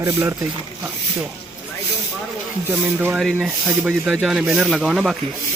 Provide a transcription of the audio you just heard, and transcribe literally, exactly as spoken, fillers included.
અરે, બ્લર થઈ ગયું. હા, જો, જમીન ધોવારીને આજુબાજુ ધજા અને બેનર લગાવવાના બાકી.